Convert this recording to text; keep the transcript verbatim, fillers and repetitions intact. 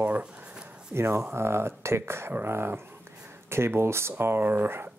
You know, uh, tech or, uh, cables or.